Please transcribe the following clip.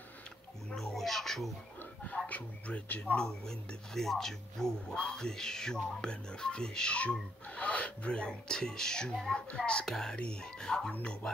You know it's true. True original, individual, official, beneficial, real tissue. Scotty, you know I.